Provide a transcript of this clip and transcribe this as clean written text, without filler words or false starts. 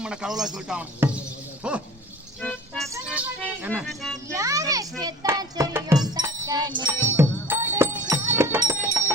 கடவுளா சொல்லிட்டான். போ. என்ன? யாருக்கு தான் தெரியும் தக்கனே?